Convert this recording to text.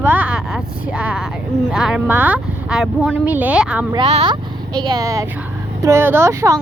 আর মা আর বোন মিলে আমরা ত্রয়োদশ।